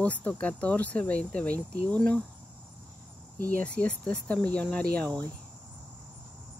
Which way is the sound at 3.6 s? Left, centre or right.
Centre.